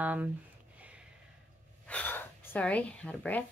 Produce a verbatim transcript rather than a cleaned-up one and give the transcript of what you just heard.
Um, sorry, out of breath.